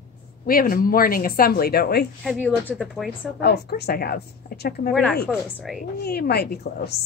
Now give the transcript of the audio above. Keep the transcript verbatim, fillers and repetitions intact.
We have a morning assembly, don't we? Have you looked at the points so far? Oh, of course I have. I check them every We're not week. close, right? We might be close.